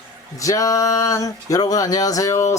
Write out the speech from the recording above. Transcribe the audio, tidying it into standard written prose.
짠! 여러분 안녕하세요.